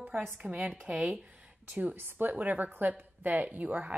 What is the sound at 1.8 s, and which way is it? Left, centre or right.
A woman's voice, right.